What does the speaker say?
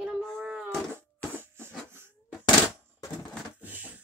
Them around.